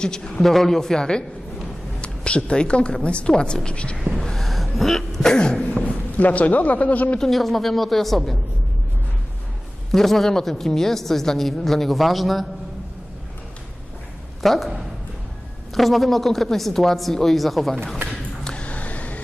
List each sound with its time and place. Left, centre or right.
0.0 s a man's voice: centre
0.4 s a man's voice: centre; by 3.9 s left
4.2 s sneeze: centre
5.8 s speech: left
7.2 s a woman's voice: centre
9.9 s a woman's voice: centre
14.4 s a woman's voice: centre
15.7 s a woman's voice: centre
18.1 s a sound: left